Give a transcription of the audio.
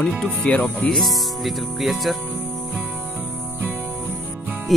Need to fear of this little creature.